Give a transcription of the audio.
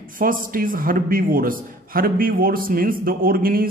First is herbivorous. Herbivores means the